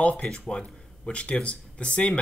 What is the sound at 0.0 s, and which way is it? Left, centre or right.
Speech, left.